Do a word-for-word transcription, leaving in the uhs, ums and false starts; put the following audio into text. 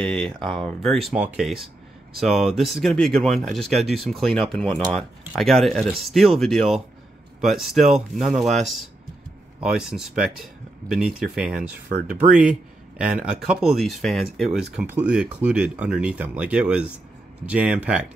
A uh, very small case. So this is gonna be a good one. I just gotta do some cleanup and whatnot. I got it at a steal of a deal, but still, nonetheless, always inspect beneath your fans for debris. And a couple of these fans, it was completely occluded underneath them. Like, it was jam-packed.